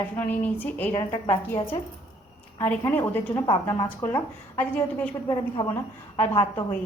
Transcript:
বেসনও নিয়ে নিয়েছি, এই রান্নাটা বাকি আছে। আর এখানে ওদের জন্য পাবদা মাছ করলাম। আজ যেহেতু বৃহস্পতিবার আমি খাবো না, আর ভাত তো হয়েই।